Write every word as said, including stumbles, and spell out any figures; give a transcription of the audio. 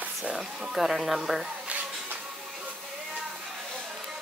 So we've got our number.